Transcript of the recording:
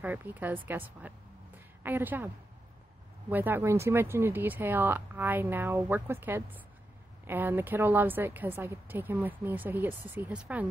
Part because guess what? I got a job. Without going too much into detail, I now work with kids, and the kiddo loves it because I get to take him with me so he gets to see his friends.